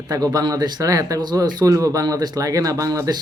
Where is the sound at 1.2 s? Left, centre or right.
Right.